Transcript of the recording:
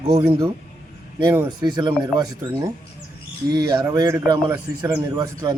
గోవిందు, నేను శ్రీశైలం నిర్వాసితుడిని. ఈ 67 గ్రామాల శ్రీశైలం నిర్వాసితులు.